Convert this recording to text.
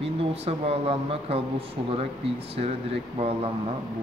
Windows'a bağlanma, kablosuz olarak bilgisayara direkt bağlanma.